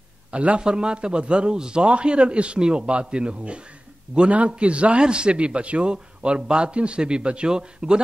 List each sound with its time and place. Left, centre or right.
0.3 s a man's voice: right
0.6 s a man's voice: centre